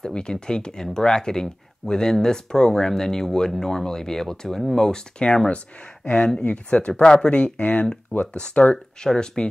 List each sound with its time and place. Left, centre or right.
0.0 s speech: centre
6.0 s speech: left
8.1 s speech: left
9.0 s speech: centre